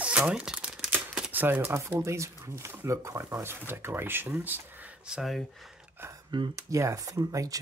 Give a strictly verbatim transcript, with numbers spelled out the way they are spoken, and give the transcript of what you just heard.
Side. So I thought these look quite nice for decorations. So um, yeah, I think they